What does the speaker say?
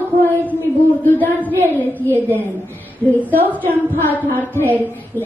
Քո այս մի բուռ դու դարձրել ես Եդեմ, լույսով ճամփադ հարթել։